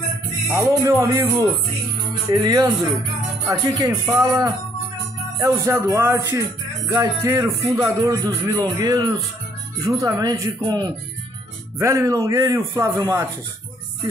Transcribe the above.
Alô, meu amigo Eliandro, aqui quem fala é o Zé Duarte, gaiteiro fundador dos Milongueiros, juntamente com Velho Milongueiro e o Flávio Matos.